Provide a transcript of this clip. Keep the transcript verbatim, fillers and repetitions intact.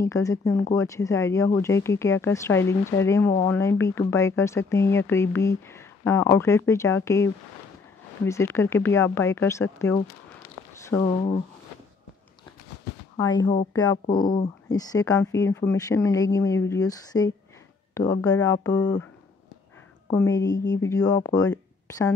निकल सकते हैं, उनको अच्छे से आइडिया हो जाए कि क्या क्या स्टाइलिंग चल रही है। वो ऑनलाइन भी बाय कर सकते हैं या करीबी आउटलेट पे जाके विज़िट करके भी आप बाय कर सकते हो। सो I hope कि आपको इससे काफ़ी इन्फॉर्मेशन मिलेगी मेरी वीडियोस से। तो अगर आप को मेरी ये वीडियो आपको पसंद।